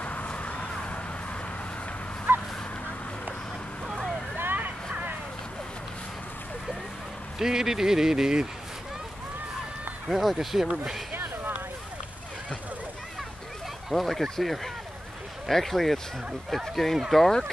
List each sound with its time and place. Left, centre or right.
0.0 s a sound: left
2.3 s a sound: right
3.8 s vehicle: centre
4.4 s vehicle: right
7.3 s speech: centre
10.0 s speech: centre
13.8 s speech: centre